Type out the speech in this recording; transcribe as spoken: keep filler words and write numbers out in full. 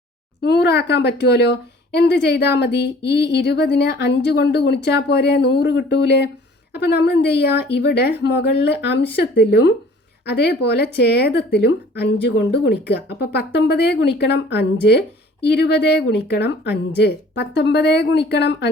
നൂറാക്കാൻ പറ്റുമല്ലോ. എന്ത് ചെയ്താൽ മതി? ഈ ഇരുപതിനെ അഞ്ച് കൊണ്ട് ഗുണിച്ചാൽ പോരെ, നൂറ് കിട്ടൂലേ? അപ്പം നമ്മൾ എന്ത് ചെയ്യുക? ഇവിടെ മുകളിൽ അംശത്തിലും അതേപോലെ ഛേദത്തിലും അഞ്ച് കൊണ്ട് ഗുണിക്കുക. അപ്പോൾ പത്തൊമ്പത് ഗുണിക്കണം അഞ്ച്, ഇരുപത് ഗുണിക്കണം അഞ്ച്, പത്തൊമ്പത് ഗുണിക്കണം.